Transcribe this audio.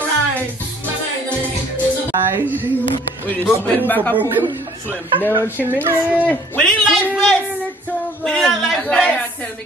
Right. We just swim back up. Swim. No chimney. We need life vest. We need a life vest. Tell me.